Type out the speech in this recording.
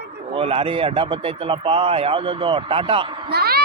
ಓ, lorry ಅಡ್ಡ ಬತ್ತೈತಲ್ಲಪ್ಪ, ಯಾವ್ದದು? ಟಾಟಾ.